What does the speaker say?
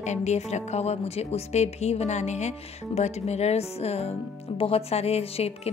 MDF रखा हुआ, मुझे उस पर भी बनाने हैं, बट मिरर्स बहुत सारे शेप के।